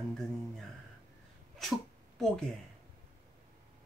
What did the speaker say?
만드느냐? 축복의.